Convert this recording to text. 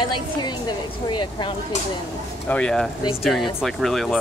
I liked hearing the Victoria crown pigeon. Oh yeah, it's doing its like really low.